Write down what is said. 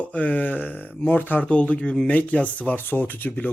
Mortar'da olduğu gibi Make yazısı var soğutucu blok.